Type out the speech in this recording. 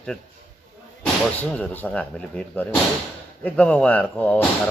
पर्सन्सहरूसँग हामीले भेट गऱ्यौँ है। एकदमै उहाँहरूको अवस्था।